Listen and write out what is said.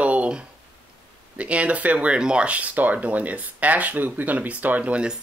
The end of February and March start doing this. Actually, we're going to be starting doing this.